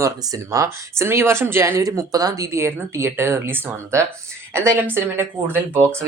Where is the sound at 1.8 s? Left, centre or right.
Right.